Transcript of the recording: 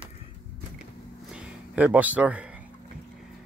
Hey, Buster.